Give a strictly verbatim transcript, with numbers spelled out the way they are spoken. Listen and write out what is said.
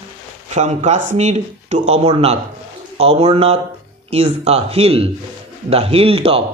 From Kashmir to Amarnath. Amarnath is a hill, the hill top.